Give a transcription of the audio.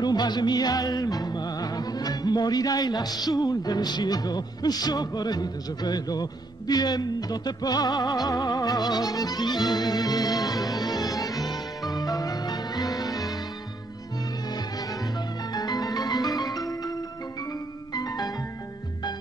Plumas mi alma, morirá el azul del cielo sobre mi desvelo, viéndote partir.